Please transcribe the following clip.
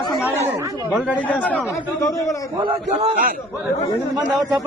బళ్ళు రెడీ చేస్తున్నాం. 8 మంది ఎవరు చెప్పండి.